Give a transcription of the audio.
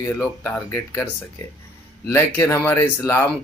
ये लोग टारगेट कर सके। लेकिन हमारे इस्लाम।